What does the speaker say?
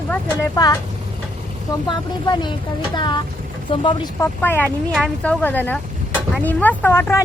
बसलेलो आहे पहा. सोनपापडी पण आहे, कविता, सोनपापडीचे पप्पा आहे आणि मी, आम्ही चौघ जण आणि मस्त वाटू.